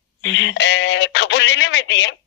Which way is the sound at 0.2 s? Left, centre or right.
Left.